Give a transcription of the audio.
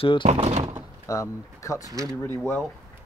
Good. Cuts really, really well.